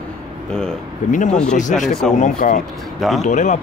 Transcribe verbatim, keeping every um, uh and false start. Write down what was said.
Pe mine mă îngrozește că un om ca da? Tudorel.